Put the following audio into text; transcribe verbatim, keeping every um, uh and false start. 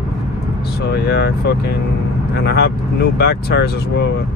So yeah, I fucking, and I have new back tires as well.